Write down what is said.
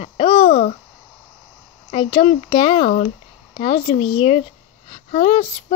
Oh, I jumped down. That was weird. How am I